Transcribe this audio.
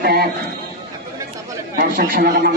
দর্শক সমাগম।